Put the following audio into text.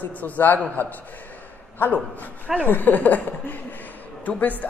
Sie zu sagen hat. Hallo. Hallo. Du bist